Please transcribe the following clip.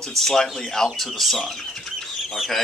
Slightly out to the sun. Okay.